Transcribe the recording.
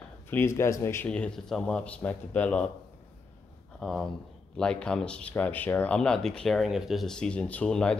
Please, guys, make sure you hit the thumb up, smack the bell up, like, comment, subscribe, share. I'm not declaring if this is season 2, neither.